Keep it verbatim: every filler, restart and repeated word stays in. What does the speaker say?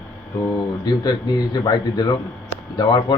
তো ডিমটা নিয়ে এসে বাড়িতে দিলাম। দেওয়ার পর।